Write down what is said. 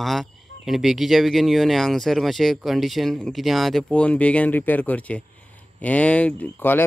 आहा तेणी बेगीच्या बेगीन येवन हांगसर मातशें कंडिशन कितें आहा तें पळोवन बेगीन रिपेर करचें. हें कोलॅप्स.